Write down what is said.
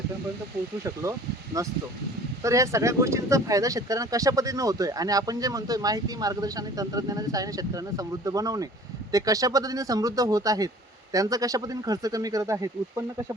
शेतकऱ्यांपर्यंत पोहोचू शकलो नसतो. तर ह्या सगळ्या गोष्टींचा फायदा शेतकऱ्यांना कशा पद्धतीने होतोय आणि आपण जे म्हणतोय माहिती, मार्गदर्शन आणि तंत्रज्ञानाच्या सहाय्याने शेतकऱ्यांना समृद्ध बनवणे, ते कशा पद्धतीने समृद्ध होत आहेत, त्यांचा कशा पद्धतीने खर्च कमी करत आहेत, उत्पन्न कशा.